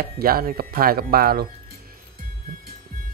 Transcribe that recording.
Giá đến cấp 2 cấp 3 luôn.